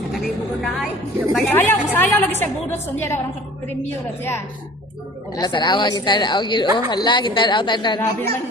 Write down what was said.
Kalibo ko na ay. Sayaw, sayaw lagi siya budot so niya daw orang premyo ra siya. Hala, tanawa kita na gyud oh, hala kita na tanan. Grabe naman.